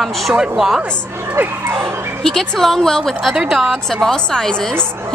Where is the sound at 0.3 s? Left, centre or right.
Centre.